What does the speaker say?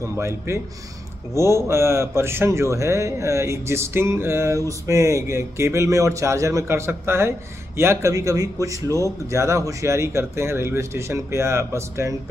Mobile पे, वो person जो है एग्जिस्टिंग उसमें केबल में और चार्जर में कर सकता है। या कभी-कभी कुछ लोग ज़्यादा होशियारी करते हैं रेलवे स्टेशन पे या बस स्टैंड।